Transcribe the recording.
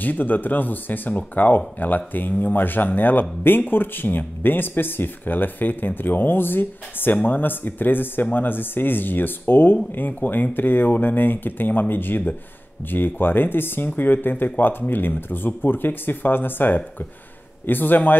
Medida da translucência nucal, ela tem uma janela bem curtinha, bem específica. Ela é feita entre 11 semanas e 13 semanas e 6 dias, ou entre o neném que tem uma medida de 45 e 84 milímetros. O porquê que se faz nessa época? Isso é mais